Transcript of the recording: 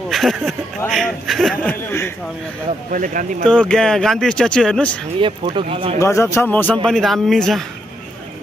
त्यो गान्धी स्ट्याचु हेर्नुहोस्, फोटो गजब छ, मौसम पनि दामी छ।